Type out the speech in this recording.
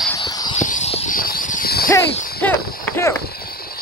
Hey, here, here.